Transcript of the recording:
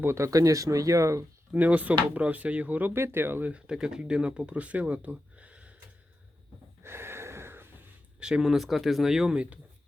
Робота. Звісно, я не особо брався його робити, але так як людина попросила, то ще й, можна сказати, знайомий, то.